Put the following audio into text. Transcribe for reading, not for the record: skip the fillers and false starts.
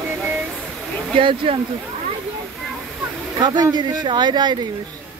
Geleceğim, dur. Kadın girişi ayrı ayrıymış.